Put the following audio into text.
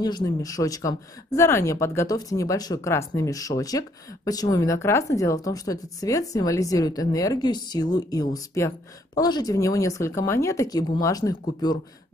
Денежным мешочком. Заранее подготовьте небольшой красный мешочек. Почему именно красный? Дело в том, что этот цвет символизирует энергию, силу и успех. Положите в него несколько монеток и бумажных купюр.